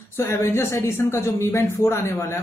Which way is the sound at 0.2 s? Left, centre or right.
Left.